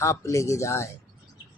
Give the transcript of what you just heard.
লেগে যায়।